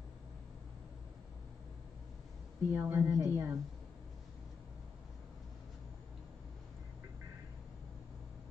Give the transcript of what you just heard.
BLNKM.